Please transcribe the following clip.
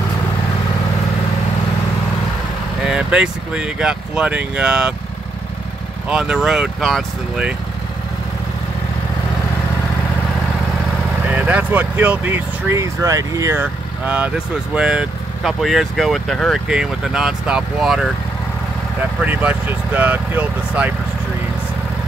And basically you got flooding on the road constantly. And that's what killed these trees right here. This was when a couple years ago with the hurricane with the nonstop water that pretty much just killed the cypress trees.